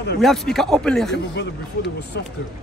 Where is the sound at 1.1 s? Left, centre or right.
Left.